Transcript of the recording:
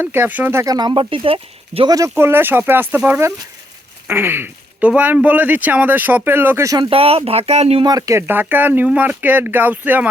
ক্যাপশনে থাকা নাম্বারটিতে যোগাযোগ করলে শপে আসতে পারবেন। তবু আমি বলে দিচ্ছি আমাদের শপের লোকেশনটা Dhaka new market, Dhaka new market Gausia.